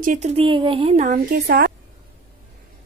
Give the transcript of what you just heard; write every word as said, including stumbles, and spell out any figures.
चित्र दिए गए हैं नाम के साथ।